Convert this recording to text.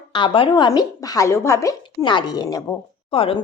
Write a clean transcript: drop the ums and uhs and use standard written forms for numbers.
আবারও আমি ভালোভাবে নাড়িয়ে নেব। গরম।